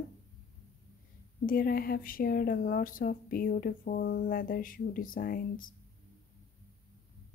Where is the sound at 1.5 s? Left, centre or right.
Left.